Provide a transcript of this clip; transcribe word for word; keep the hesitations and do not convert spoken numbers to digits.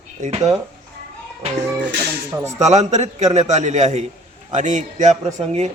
इथं अ, स्थलांतरित करण्यात आलेले आहे आणि त्या प्रसंगी.